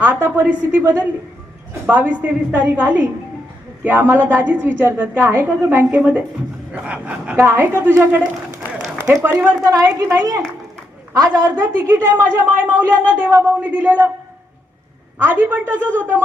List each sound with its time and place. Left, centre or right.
0.0 s a woman's voice: right
7.4 s a woman's voice: right
9.3 s a woman's voice: right
9.6 s a woman's voice: right
11.5 s a woman's voice: right
15.2 s a woman's voice: right